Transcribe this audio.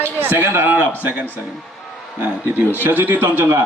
Second runner up, second. হ্যাঁ, তৃতীয় সেজুতি তঞ্চঙ্গা।